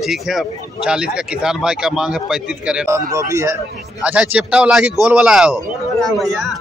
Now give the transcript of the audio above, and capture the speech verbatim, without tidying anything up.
ठीक है, चालीस का किसान भाई का मांग है, पैंतीस का रेट। गोभी है। अच्छा, चेपटा वाला की गोल वाला है वो?